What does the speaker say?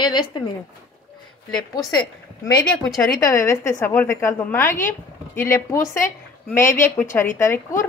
De este, miren, le puse media cucharita de este sabor de caldo Maggi y le puse media cucharita de curry.